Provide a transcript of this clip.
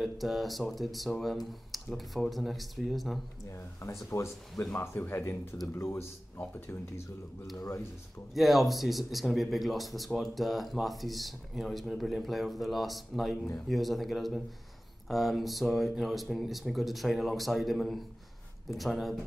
It sorted. So looking forward to the next 3 years now. Yeah, and I suppose with Matthew heading to the Blues, opportunities will arise, I suppose. Yeah, obviously it's going to be a big loss for the squad. Matthew's, you know, he's been a brilliant player over the last 9 years, I think it has been. So you know, it's been good to train alongside him and been trying to